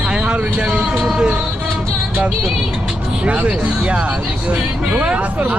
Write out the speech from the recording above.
আমি হারবেন, আমি ইতিমধ্যে ডান্স করবো, ঠিক আছে? ইয়া। রোম্যান্স করবো।